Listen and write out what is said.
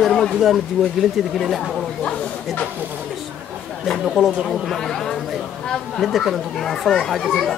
Arrimaha gudahana diiwaangelinteeda keliya $600 cid wax kuu qabanayso. $600 kuma awoodno maya. Midda kale, naafada waxaa jirta.